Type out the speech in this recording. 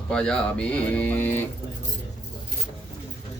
సమర్పయామి.